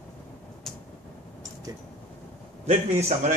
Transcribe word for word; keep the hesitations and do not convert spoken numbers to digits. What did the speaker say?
Okay. Let me summarize.